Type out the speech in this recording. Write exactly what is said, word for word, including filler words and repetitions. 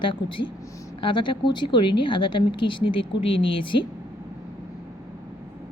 আদা কুচি, আদাটা কুচি করিনি, আদাটা আমি কিশনি দিয়ে কুড়িয়ে নিয়েছি।